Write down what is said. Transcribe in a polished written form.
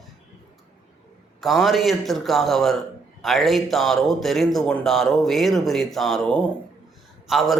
காரியத்திற்காக அவர் அழைத்தாரோ, தெரிந்து கொண்டாரோ, வேறு பிரித்தாரோ, அவர்.